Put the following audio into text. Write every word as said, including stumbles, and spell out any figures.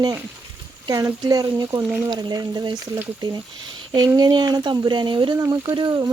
കിണറ്റിലെറിഞ്ഞ് കൊന്നു എന്ന് പറയില്ലേ രണ്ട് വയസ്സുള്ള കുട്ടീനെ. എങ്ങനെയാണ് തമ്പുരാനെ ഒരു നമുക്കൊരു.